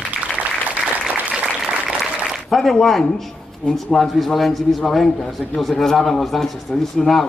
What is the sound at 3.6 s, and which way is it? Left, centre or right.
Speech, left.